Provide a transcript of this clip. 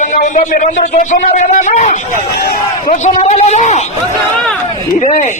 ఉందో మీరందరూ చూస్తున్నారు కదా, చూస్తున్నారా లేదా? ఇదే.